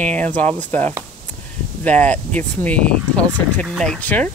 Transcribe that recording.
Hands, all the stuff that gets me closer to nature.